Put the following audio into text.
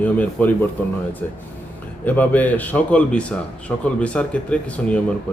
নিয়মের পরিবর্তন হয়েছে। এভাবে সকল ভিসার ক্ষেত্রে কিছু নিয়মের।